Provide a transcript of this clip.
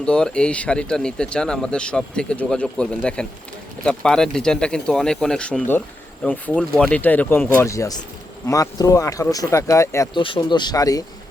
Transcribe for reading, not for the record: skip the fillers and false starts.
সুন্দর এই শাড়িটা নিতে চান আমাদের শপ থেকে যোগাযোগ করবেন। দেখেন এটা পাড়ের ডিজাইনটা কিন্তু অনেক অনেক সুন্দর এবং ফুল বডিটা এরকম গর্জিয়াস। মাত্র 1800 টাকায় এত সুন্দর শাড়ি।